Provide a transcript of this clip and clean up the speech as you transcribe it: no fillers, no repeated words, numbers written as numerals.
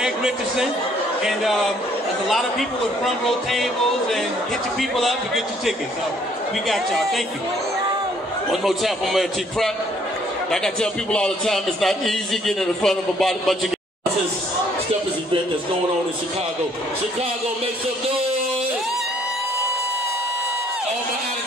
Greg Richardson, and there's a lot of people with front row tables, and hit your people up and get your tickets. So we got y'all. Thank you. One more time for man T. Pratt. Like I tell people all the time, it's not easy getting in front of a bunch of guys. Steppers event that's going on in Chicago. Chicago, make some noise! All my